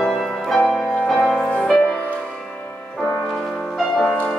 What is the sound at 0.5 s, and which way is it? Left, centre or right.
Music, centre.